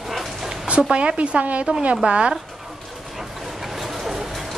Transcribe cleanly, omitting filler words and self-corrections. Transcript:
Supaya pisangnya itu menyebar.